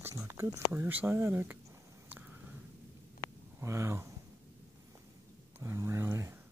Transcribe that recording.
It's not good for your sciatic. Wow. I'm really